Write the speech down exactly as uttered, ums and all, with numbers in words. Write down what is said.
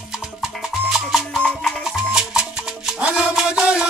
Aga m aja ya.